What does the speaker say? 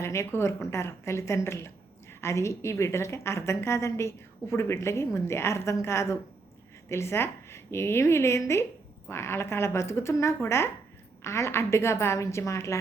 కోరుకుంటారు తల్లిదండ్రులు. అది ఈ బిడ్డలకి అర్థం కాదండి. ఇప్పుడు బిడ్డలకి ముందే అర్థం కాదు తెలుసా. ఏమీ లేనిది వాళ్ళకాళ్ళ బతుకుతున్నా కూడా వాళ్ళ అడ్డుగా భావించి.